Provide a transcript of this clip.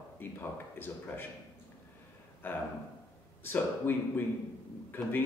Epoch is oppression. So we convened.